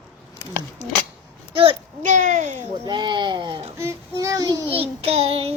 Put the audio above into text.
หมดแล้ว หมดแล้ว น้ำอีกเกิน